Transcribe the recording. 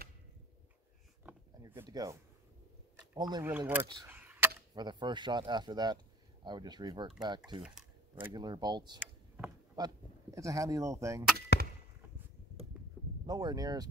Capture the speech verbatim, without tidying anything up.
And you're good to go. Only really works for the first shot. After that, I would just revert back to regular bolts. But it's a handy little thing. Nowhere near as